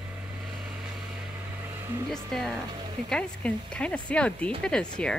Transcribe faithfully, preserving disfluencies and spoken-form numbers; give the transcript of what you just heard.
You just, uh, you guys can kind of see how deep it is here.